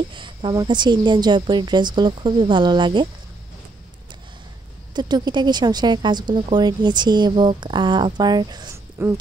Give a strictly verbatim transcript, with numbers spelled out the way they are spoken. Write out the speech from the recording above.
তো আমার কাছে ইন্ডিয়ান জয়পুরি ড্রেসগুলো খুবই ভালো লাগে। তো টুকিটাকি সংসারের কাজগুলো করে নিয়েছি এবং আবার।